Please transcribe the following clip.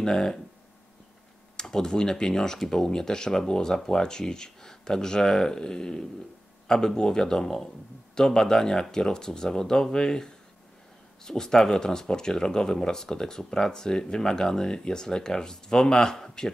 Podwójne pieniążki, bo u mnie też trzeba było zapłacić. Także, aby było wiadomo, do badania kierowców zawodowych z ustawy o transporcie drogowym oraz z kodeksu pracy wymagany jest lekarz z dwoma